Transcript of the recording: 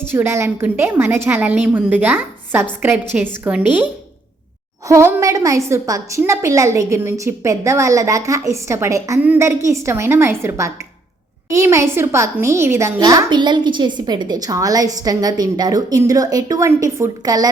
చూడాలనుకుంటే మన ఛానల్ని ముందుగా సబ్స్క్రైబ్ చేసుకోండి. హోమ్ మేడ్ మైసూర్ పాక్ చిన్న పిల్లల దగ్గర నుంచి పెద్దవాళ్ళ దాకా ఇష్టపడే అందరికీ ఇష్టమైన మైసూర్ పాక్. ఈ మైసూర్ పాక్ని ఈ విధంగా పిల్లలకి చేసి పెడితే చాలా ఇష్టంగా తింటారు. ఇందులో ఎటువంటి ఫుడ్ కలర్